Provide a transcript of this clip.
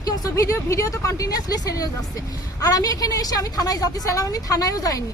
কি হচ্ছে, ভিডিও তো কন্টিনিউয়াসলি ছেড়ে যাচ্ছে। আর আমি এখানে এসে আমি থানায় যেতে চাইলাম, আমি থানায়ও যাইনি।